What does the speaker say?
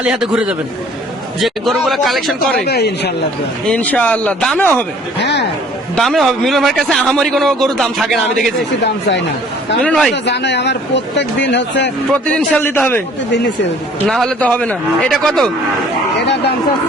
খালি হাতে ঘুরে যাবেন। যে গরুগুলো কালেকশন করে। হবে ইনশাল্লাহ। ইনশাআল্লাহ দামেও হবে। হ্যাঁ। দামে হবে। মিলন ভাইয়ের কাছে আহামরি কোনো গরুর দাম থাকে না, আমি দেখেছি। বেশি দাম চাই না। মিলন ভাই। তো জানোই আমার প্রত্যেক দিন হচ্ছে। প্রতিদিন সেল দিতে হবে। প্রতিদিনই সেল দিতে। না হলে তো হবে না। এটা কত? এটা দাম চাচ্ছি।